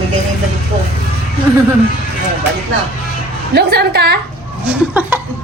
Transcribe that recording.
Bigay na yung damit ko. Oh, balik na. Lug, saan ka?